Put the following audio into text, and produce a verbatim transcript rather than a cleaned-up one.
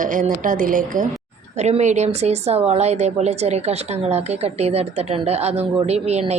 എന്നിട്ട് അതിലേക്ക് ഒരു മീഡിയം സൈസ് സവാള ഇതേപോലെ ചെറിയ കഷ്ണങ്ങളാക്കി കട്ട് ചെയ്തെടുത്തിട്ടുണ്ട്. അതും കൂടി ഈ എണ്ണ.